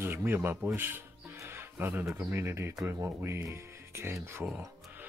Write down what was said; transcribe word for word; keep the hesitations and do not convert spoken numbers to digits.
This is me and my boys out in the community doing what we can for.